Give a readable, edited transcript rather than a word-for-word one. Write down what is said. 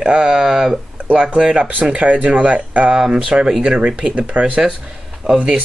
like load up some codes and all that, sorry, but you got to repeat the process of this.